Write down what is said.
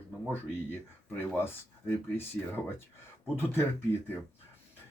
Не можу її при вас репресувати. Буду терпіти.